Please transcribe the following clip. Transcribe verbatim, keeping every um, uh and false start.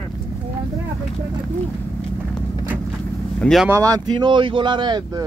Andrea, pensate tu. Andiamo avanti noi con la Red.